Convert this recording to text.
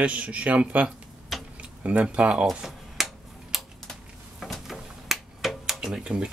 This chamfer and then part off, and it can be